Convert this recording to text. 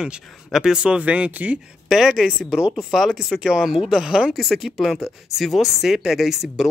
A pessoa vem aqui, pega esse broto, fala que isso aqui é uma muda, arranca isso aqui e planta. Se você pega esse broto